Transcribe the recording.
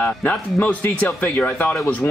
Not the most detailed figure. I thought it was